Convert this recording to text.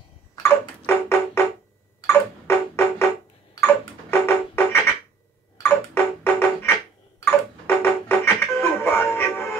Super.